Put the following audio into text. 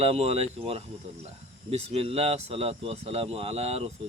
Assalamu alaikum warahmatullah. Bismillah, salatu wassalamu ala rasul.